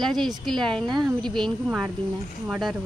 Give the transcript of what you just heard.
इसके लिए आए ना, हमारी बहन को मार देना, मर्डर।